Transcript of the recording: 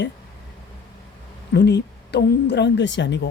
눈이 동그란 것이 아니고.